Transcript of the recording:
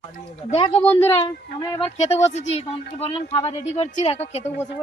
দেখো বন্ধুরা, আমরা এবার খেতে বসেছি। তোমাদেরকে বললাম খাবার রেডি করছি, দেখো খেতে বসে।